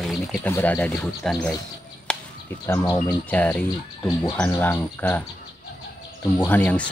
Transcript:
Ini kita berada di hutan guys. Kita mau mencari tumbuhan langka, tumbuhan yang